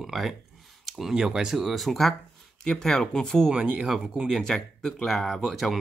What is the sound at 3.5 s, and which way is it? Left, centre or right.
Speech, right.